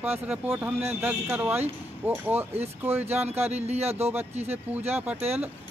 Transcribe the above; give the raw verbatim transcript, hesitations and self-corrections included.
पास report हमने दर्ज करवाई, वो, वो इसको जानकारी लिया दो बच्ची से, पूजा पटेल।